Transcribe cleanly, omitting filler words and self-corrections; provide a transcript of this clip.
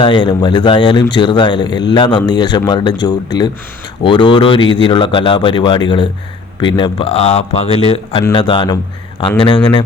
വലുതായാലും ചെറുതായാലും എല്ലാ നന്ദികേശന്മാരുടെയും ചുവട്ടിൽ ഓരോരോ രീതിയിലുള്ള കലാപരിപാടികൾ, പിന്നെ ആ പകൽ അന്നദാനം, അങ്ങനെ അങ്ങനെ.